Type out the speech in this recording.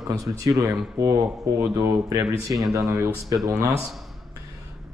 Консультируем по поводу приобретения данного велосипеда у нас.